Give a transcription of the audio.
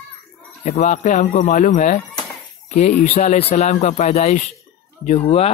एक वाक़या हमको मालूम है कि ईसा अलैहिस्सलाम का पैदाइश जो हुआ।